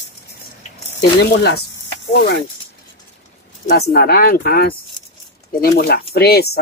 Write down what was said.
Tenemos las orange, las naranjas, tenemos la fresa.